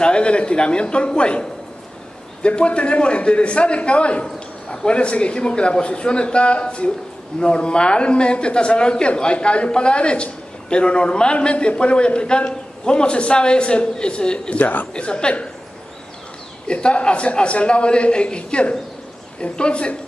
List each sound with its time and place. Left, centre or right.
0.0 s speech: left
14.6 s speech: left
15.0 s speech: left
16.6 s speech: left